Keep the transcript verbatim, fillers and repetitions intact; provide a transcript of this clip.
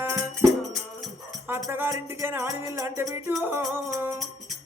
అత్తగారింటికైనా ఆడవిల్లు అంటే బిడ్డు.